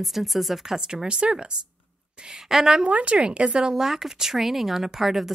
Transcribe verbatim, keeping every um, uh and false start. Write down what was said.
Instances of customer service. And I'm wondering, is it a lack of training on a part of the